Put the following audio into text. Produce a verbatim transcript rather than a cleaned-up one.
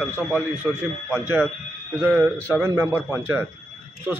Kelsang Issorcim Panchayat is a seven member panchayat. So.